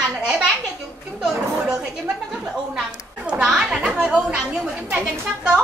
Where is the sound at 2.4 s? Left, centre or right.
Centre.